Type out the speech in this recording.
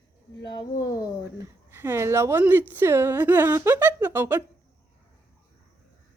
লবণ। হ্যাঁ, লবণ দিচ্ছ, লবণ।